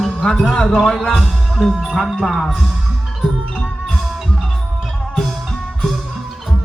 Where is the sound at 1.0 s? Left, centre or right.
Centre.